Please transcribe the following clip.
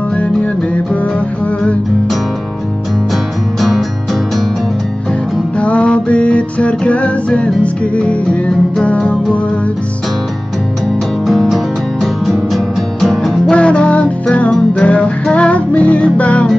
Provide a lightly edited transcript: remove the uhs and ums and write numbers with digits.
In your neighborhood. And I'll be Ted Kaczynski in the woods. And when I'm found, they'll have me bound.